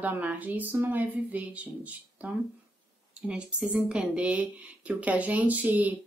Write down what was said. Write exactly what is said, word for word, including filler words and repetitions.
À margem. Isso não é viver, gente. Então, a gente precisa entender que o que a gente